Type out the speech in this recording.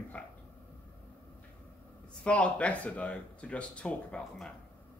Impact. It's far better, though, to just talk about the man.